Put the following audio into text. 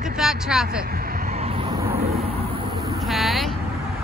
Look at that traffic. Okay.